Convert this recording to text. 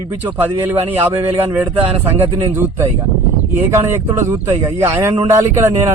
పిలిపించి 10,000 కానీ 50,000 కానీ పెడితే ఆయన సంగతి నేను చూస్తా. ఇక ఏ కాని వ్యక్తుల్లో చూస్తా. ఇక ఆయన ఉండాలి ఇక్కడ నేను.